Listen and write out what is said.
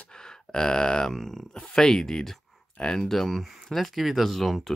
faded. And let's give it a zoom to